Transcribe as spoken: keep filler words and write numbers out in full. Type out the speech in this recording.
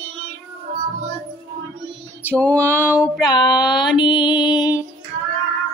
ছোঁয়াও প্রাণে।